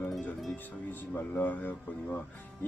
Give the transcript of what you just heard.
자들이 사귀지 말라 하였거니와.